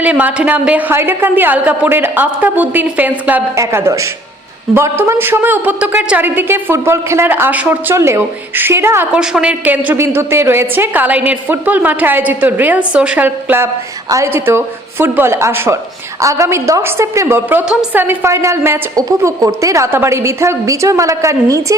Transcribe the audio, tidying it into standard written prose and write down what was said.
মাঠে নামবে Hailakandi আলগাপুরের Aftabuddin fans club একাদশ। বর্তমান সময়ে উপত্যকার চারিদিকে ফুটবল খেলার আসর চললেও সেরা আকর্ষণের কেন্দ্রবিন্দুতে রয়েছে কালাইনের ফুটবল মাঠে আয়োজিত real social club আয়োজিত ফুটবল আসর। আগামী 10 সেপ্টেম্বর প্রথম সেমিফাইনাল ম্যাচ উপভোগ করতে রাতাবাড়ি বিধায়ক বিজয় মালাকার নিজে।